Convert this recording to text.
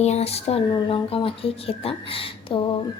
নিয়ে আসতো আর নুন লঙ্কা মাখিয়ে খেতাম। তো।